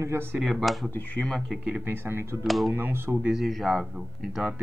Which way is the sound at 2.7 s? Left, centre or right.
Right.